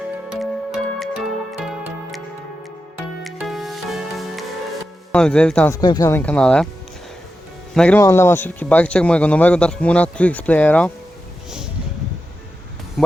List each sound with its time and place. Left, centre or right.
0.3 s music: centre
3.2 s music: centre
5.1 s speech: centre
7.7 s speech: centre